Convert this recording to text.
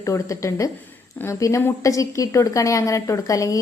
ഇട്ട് കൊടുത്തിട്ടുണ്ട്. പിന്നെ മുട്ട ചിക്കി ഇട്ട് കൊടുക്കുകയാണെങ്കിൽ അങ്ങനെ ഇട്ട് കൊടുക്കുക, അല്ലെങ്കിൽ